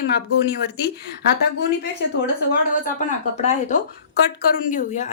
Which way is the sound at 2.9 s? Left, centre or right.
Left.